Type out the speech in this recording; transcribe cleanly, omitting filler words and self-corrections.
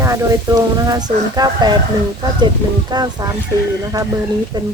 โดยตรงนะคะ 0981971934 นะคะ เบอร์นี้เป็น